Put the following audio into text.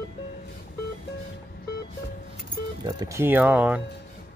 Got the key on.